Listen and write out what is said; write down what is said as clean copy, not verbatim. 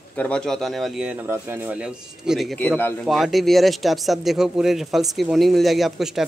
करवा चौथ आने वाली है, नवरात्र आने वाले है, उसको देख के ये देखिए पूरा लाल रंग है। पार्टी वियर है। स्टेप्स आप देखो, पूरे रफल्स की बोनिंग मिल जाएगी आपको स्टेप।